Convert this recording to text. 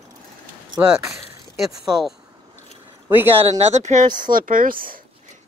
Look, it's full. We got another pair of slippers.